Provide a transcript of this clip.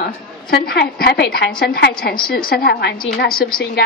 生态台北谈生态城市、生态环境，那是不是应该？